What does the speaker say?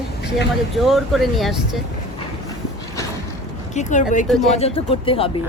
সে আমাকে জোর করে নিয়ে আসছে। কি করবো, একটু মজা তো করতে হবে।